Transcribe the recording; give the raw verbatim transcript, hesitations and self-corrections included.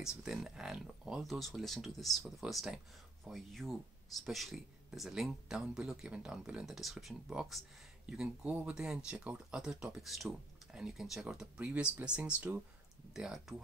Within. And all those who are listening to this for the first time, for you especially, there's a link down below, given down below in the description box. You can go over there and check out other topics too, and you can check out the previous blessings too. There are two.